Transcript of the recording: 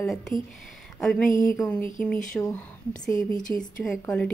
गलत थी। अभी मैं यही कहूँगी कि मीशो से भी चीज़ जो है क्वालिटी।